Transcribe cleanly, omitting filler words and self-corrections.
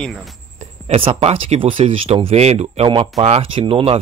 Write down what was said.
Essa parte que vocês estão vendo é uma parte nona